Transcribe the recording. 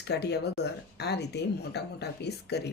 કાઢ્યા વગર આ રીતે મોટા મોટા પીસ કરી.